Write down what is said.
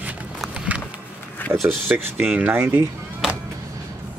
That's a 1690.